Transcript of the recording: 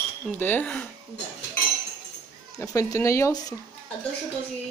Да? Да. Афонь, ты наелся? А Даша тоже.